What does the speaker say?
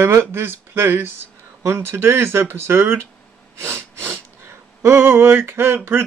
I'm at this place on today's episode. Oh, I can't.